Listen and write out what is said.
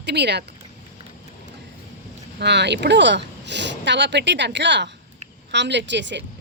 కొత్తిమీరాకు. ఇప్పుడు తవా పెట్టి దాంట్లో ఆమ్లెట్ చేసేది.